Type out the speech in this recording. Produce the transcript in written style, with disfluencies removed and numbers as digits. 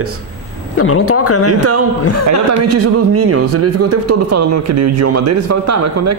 Não, mas não toca, né? Então, é exatamente isso dos Minions. Ele fica o tempo todo falando aquele idioma deles e fala: "Tá, mas quando é